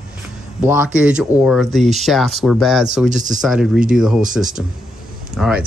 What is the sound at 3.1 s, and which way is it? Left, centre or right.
Speech, right.